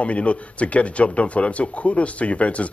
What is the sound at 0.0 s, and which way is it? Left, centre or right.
A man's voice, left.